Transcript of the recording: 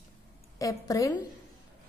April.